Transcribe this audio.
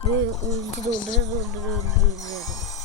Ve ulti doldura doldura öldürüyorum.